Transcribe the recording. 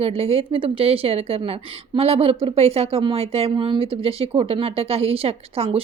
घडलं हेच मी तुमच्याशी शेअर करणार. मला भरपूर पैसा कमवायचा आहे म्हणून मी तुमच्याशी खोटं नाटक काही सांगू.